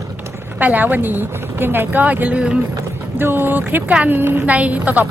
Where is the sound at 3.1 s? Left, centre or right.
Right.